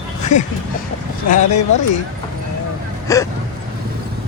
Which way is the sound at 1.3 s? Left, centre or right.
Left.